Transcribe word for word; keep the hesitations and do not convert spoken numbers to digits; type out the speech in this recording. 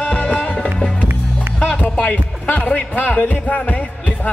ลา ท่าต่อไปท่ารีดผ้า เคยรีดผ้าไหม รีดผ้า